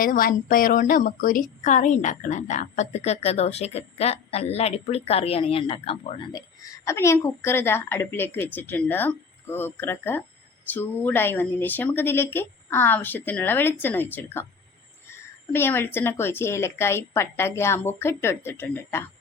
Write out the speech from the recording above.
അതായത് വൻപയറുകൊണ്ട് നമുക്കൊരു കറി ഉണ്ടാക്കണം കേട്ടോ. അപ്പത്തേക്കൊക്കെ ദോശക്കൊക്കെ നല്ല അടിപൊളി കറിയാണ് ഞാൻ ഉണ്ടാക്കാൻ പോകുന്നത്. അപ്പം ഞാൻ കുക്കർ ഇതാ അടുപ്പിലേക്ക് വെച്ചിട്ടുണ്ട്. കുക്കറൊക്കെ ചൂടായി വന്നതിന് ശേഷം നമുക്കിതിലേക്ക് ആവശ്യത്തിനുള്ള വെളിച്ചെണ്ണ ഒഴിച്ചെടുക്കാം. അപ്പോൾ ഞാൻ വെളിച്ചെണ്ണ ഒക്കെ ഒഴിച്ച് ഏലക്കായി, പട്ട, ഗ്രാമ്പൊക്കെ ഇട്ട് കൊടുത്തിട്ടുണ്ട് കേട്ടോ.